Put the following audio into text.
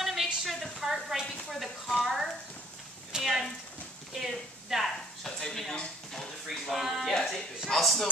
Want to make sure the part right before the car and it that. Should I tape it again? Hold the freeze longer. Yeah, tape it. I'll still.